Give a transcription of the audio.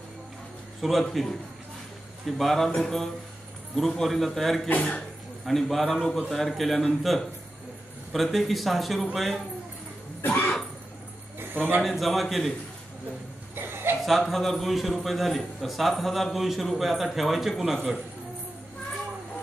सुरुवात केली की 12 लोक ग्रुपवारीला तयार केली आणि 12 लोक तयार केल्यानंतर प्रत्येकी 600 रुपये प्रमाणे जमा केले, 7200 रुपये झाले. तर 7200 रुपये आता ठेवायचे कुणाकडे?